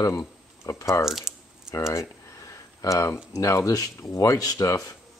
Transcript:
Them apart. All right. Now this white stuff.